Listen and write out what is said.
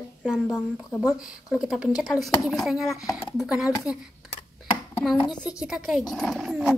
lambang Pokeball. Kalau kita pencet harusnya dia bisa nyala. Bukan harusnya, maunya sih kita kayak gitu, tapi.